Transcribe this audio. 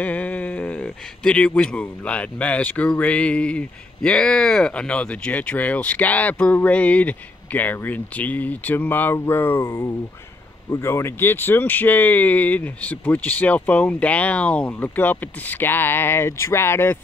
That it was Moonlight Masquerade. Yeah, another JetTrail Sky Parade. Guaranteed tomorrow we're gonna get some shade. So put your cell phone down, look up at the sky, try to